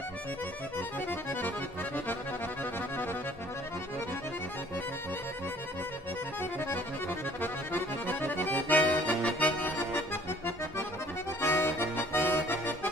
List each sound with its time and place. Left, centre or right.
0.7 s accordion: left
2.6 s accordion: left
6.6 s accordion: left